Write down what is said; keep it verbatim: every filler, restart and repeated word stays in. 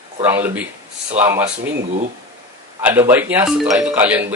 kurang lebih selama seminggu, ada baiknya setelah itu kalian.